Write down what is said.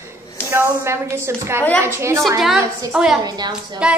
You know, remember to subscribe to my channel. I only have 16 right now, so.